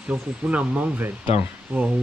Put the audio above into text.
Tem um cucu na mão, velho. Então. Ó,